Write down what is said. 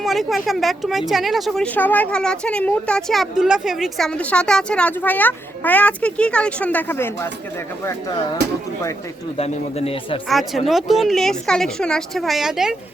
আলাইকুম, welcome back to my channel. আশা করি সবাই ভালো আছেন। এই মুহূর্তে আছে আব্দুল্লাহ ফেব্রিক্স, আমাদের সাথে আছে রাজু ভাইয়া। ভাইয়া, আজকে কি কালেকশন দেখাবেন? আজকে দেখাবো একটা নতুন কয়েকটা একটু দামের মধ্যে নিয়ে এসেছে। আচ্ছা, নতুন লেস কালেকশন আসছে ভাইয়াদের।